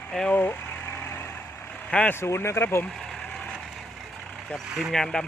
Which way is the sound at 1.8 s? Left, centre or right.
Left.